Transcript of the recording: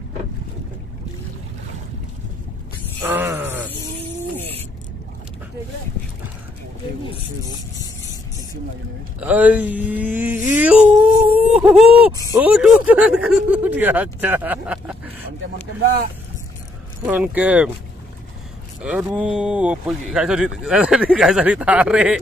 Ayo, aduh, Tuhanku, diacak. On cam, Mbak. On cam. Aduh, apa iki? Gak iso ditarik.